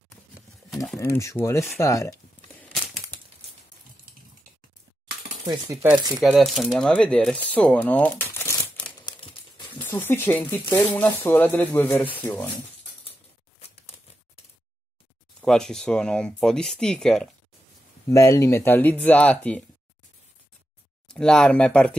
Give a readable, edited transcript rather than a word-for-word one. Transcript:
No, non ci vuole stare. Questi pezzi che adesso andiamo a vedere sono sufficienti per una sola delle due versioni. Qua ci sono un po' di sticker, belli metallizzati. L'arma è